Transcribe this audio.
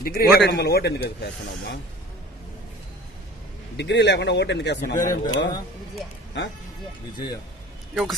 Degree లేకుండా మళ్ళీ vote ఎందుకు వేస్తున్నావమ్మా? డిగ్రీ లేకుండా ఓటు ఎందుకు వేస్తున్నావు? విజయ. విజయ. ఒక.